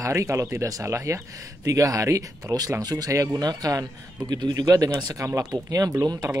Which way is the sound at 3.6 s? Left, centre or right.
Right.